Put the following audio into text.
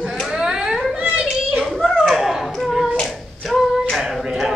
Hermione! Harry Potter, Harry.